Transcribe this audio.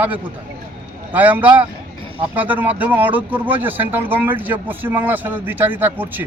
যাবে কোথায়? তাই আমরা আপনাদের মাধ্যমে অনুরোধ করব যে সেন্ট্রাল গভর্নমেন্ট যে পশ্চিমবাংলার সাথে দ্বিচারিতা করছে।